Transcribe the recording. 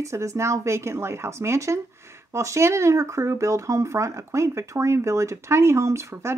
At his now vacant lighthouse mansion, while Shannon and her crew build Homefront, a quaint Victorian village of tiny homes for veterans.